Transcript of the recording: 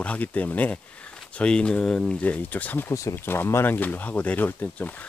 하기 때문에 저희는 이제 이쪽 3코스로 좀 완만한 길로 하고 내려올 땐 좀